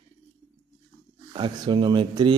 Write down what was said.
Axonometría.